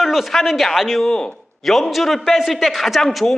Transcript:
로 사는 게 아니요. 염주를 뺐을 때 가장 좋은.